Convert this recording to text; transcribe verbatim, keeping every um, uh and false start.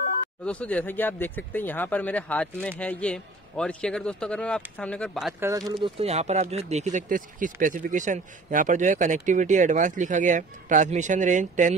तो दोस्तों जैसा कि आप देख सकते हैं यहाँ पर मेरे हाथ में है ये, और इसकी अगर दोस्तों अगर मैं आपके सामने अगर बात करता चलो दोस्तों यहाँ पर आप जो है देख ही सकते हैं इसकी स्पेसिफिकेशन। यहाँ पर जो है कनेक्टिविटी एडवांस लिखा गया है, transmission range ten.